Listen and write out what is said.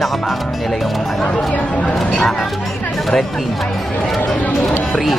Pinakamaanghang nila yung ano, Red King. Free.